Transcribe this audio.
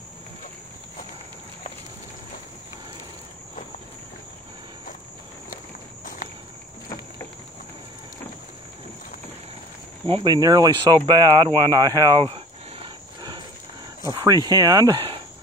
Won't be nearly so bad when I have a free hand.